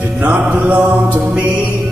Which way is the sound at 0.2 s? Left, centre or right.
Right.